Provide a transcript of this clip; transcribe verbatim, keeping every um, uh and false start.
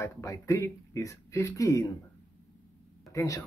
By three is fifteen. Attention!